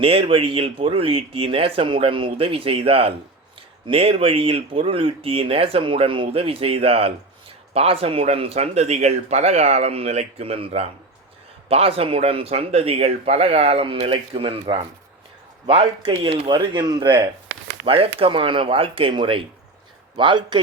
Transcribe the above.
நேர்வழியில் பொருளீட்டி நேசமுடன் உதவி செய்தால், நேர்வழியில் பொருளீட்டி நேசமுடன் உதவி செய்தால் பாசமுடன் சந்ததிகள் பலகாலம் நிலைக்குமென்றான். பாசமுடன் சந்ததிகள் பலகாலம் நிலைக்குமென்றான். வாழ்க்கையில் வருகின்ற வழக்கமான வாழ்க்கை முறை. வாழ்க்கை.